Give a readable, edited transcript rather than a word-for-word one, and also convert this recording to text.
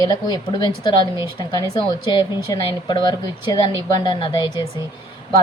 వేలకు ఎప్పుడు పెంచుతారో అది మీ ఇష్టం. కనీసం వచ్చే పెన్షన్ ఆయన ఇప్పటి వరకు ఇచ్చేదాన్ని ఇవ్వండి అన్న దయచేసి.